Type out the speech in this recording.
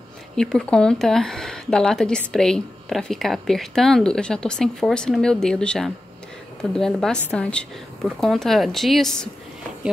E por conta da lata de spray, pra ficar apertando, eu já tô sem força no meu dedo já. Tá doendo bastante. Por conta disso, eu